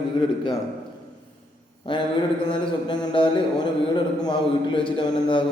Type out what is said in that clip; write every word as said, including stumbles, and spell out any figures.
വീടെടുക്കുകയാണ്. അങ്ങനെ വീടെടുക്കുന്നതിന് സ്വപ്നം കണ്ടാൽ ഓന് വീടെടുക്കും. ആ വീട്ടിൽ വെച്ചിട്ട് അവൻ എന്താകും?